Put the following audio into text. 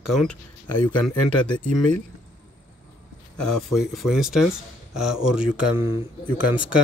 Account. You can enter the email, for instance, or you can scan.